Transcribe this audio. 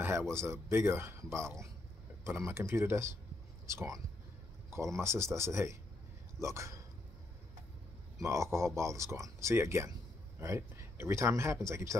I had was a bigger bottle. Put on my computer desk. It's gone. Calling my sister. I said, hey, look, my alcohol bottle is gone. See, again, right? Every time it happens, I keep telling